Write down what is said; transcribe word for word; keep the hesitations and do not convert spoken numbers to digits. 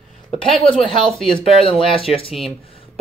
The Penguins, when healthy, is better than last year's team.